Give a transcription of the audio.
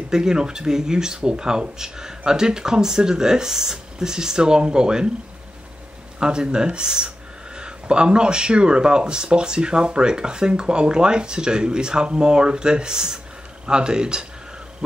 Big enough to be a useful pouch. I did consider this. This is still ongoing, adding this, but I'm not sure about the spotty fabric. I think what I would like to do is have more of this added.